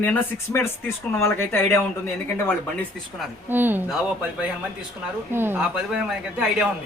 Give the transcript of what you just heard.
నిన్న 6 మీటర్స్ తీసుకున్న వాళ్ళకైతే ఐడియా ఉంటుంది, ఎందుకంటే వాళ్ళు బండిల్స్ తీసుకున్నారు. దాదాపు 10-15 మంది తీసుకున్నారు. ఆ 10-15 మందికి అయితే ఐడియా ఉంది.